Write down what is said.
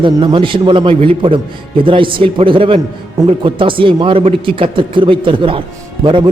அந்த மனுஷன் மூலமாய் வெளிப்படும். எதிராய் செயல்படுகிறவன் உங்கள் கொத்தாசையை மாறுபடிக்கு கர்த்தர் கிருபை தருகிறார்.